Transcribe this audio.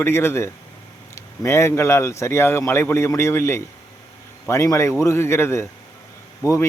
விடுகிறது. மேகங்களால் சரியாக மழை பொழிய முடியவில்லை. பனிமலை உருகுகிறது. பூமி.